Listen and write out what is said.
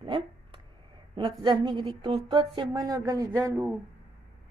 Né? Nossas amigas que estão toda semana organizando.